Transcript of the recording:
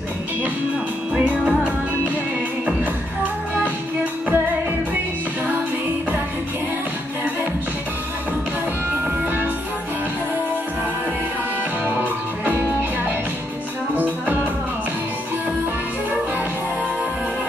You know real harmony. I like it, baby. Strum me back again. That rhythm shaking like nobody can. Baby, gotta take it so slow.